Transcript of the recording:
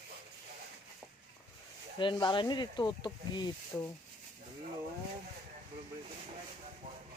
Dan Mbak Rani ditutup gitu. Belum beli.